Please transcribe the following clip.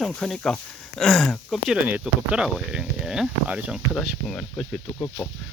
좀 크니까 껍질은 두껍더라고요. 예. 알이 좀 크다 싶은 건 껍질이 두껍고.